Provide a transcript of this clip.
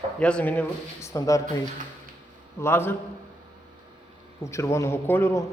Я замінив стандартний лазер, був червоного кольору.